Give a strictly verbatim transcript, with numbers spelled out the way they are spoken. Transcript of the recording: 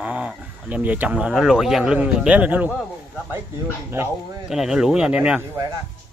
Đó, anh em về trồng là nó lồi vàng lưng đế lên hết luôn. Đây, cái này nó lũ nha anh em nha.